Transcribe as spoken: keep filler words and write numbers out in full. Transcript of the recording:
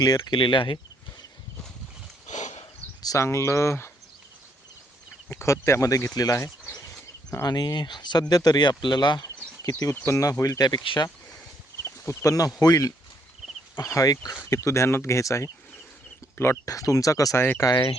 Clear केलेले आहे. चांगलं खत त्यामध्ये घेतलेलं आहे आणि सध्या तरी आपल्याला किती उत्पन्न होईल त्यापेक्षा उत्पन्न होईल हा एक हेतू ध्यानात घ्यायचा आहे. प्लॉट तुमचा कसा आहे, काय आहे?